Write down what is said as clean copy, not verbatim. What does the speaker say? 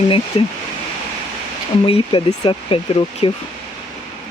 Мої 55 років.